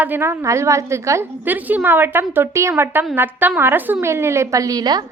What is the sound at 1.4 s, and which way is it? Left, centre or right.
A woman's voice, right.